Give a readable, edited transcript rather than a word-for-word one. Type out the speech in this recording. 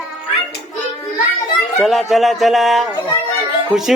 चला चला चला, खुशी.